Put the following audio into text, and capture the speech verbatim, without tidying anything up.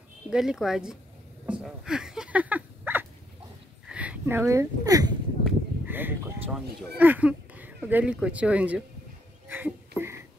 Ugali kwa aje? Sawa. Na wewe? Ugali iko chonjo. Ugali iko chonjo.